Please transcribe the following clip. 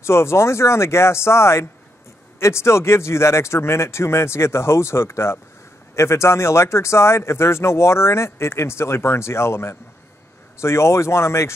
So as long as you're on the gas side, it still gives you that extra minute, 2 minutes to get the hose hooked up. If it's on the electric side, if there's no water in it, it instantly burns the element. So you always want to make